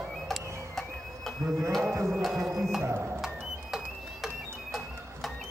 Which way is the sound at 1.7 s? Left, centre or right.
Centre.